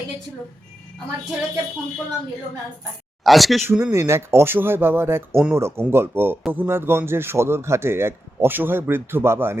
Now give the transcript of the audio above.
গেছিল। আমার ছেলেকে ফোন করলাম, এলো না। আজকে শুনে নিন এক অসহায় বাবার এক অন্যরকম গল্প। রঘুনাথগঞ্জের সদরঘাটে এক অসহায় বৃদ্ধ বাবা।